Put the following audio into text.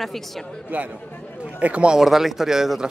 Ficción. Claro. Es como abordar la historia desde otra